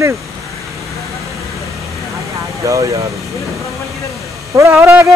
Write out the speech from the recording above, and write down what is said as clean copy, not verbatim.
जाओ यार, थोड़ा और आगे।